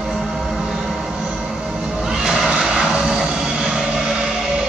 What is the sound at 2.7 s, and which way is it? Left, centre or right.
Vehicle, centre.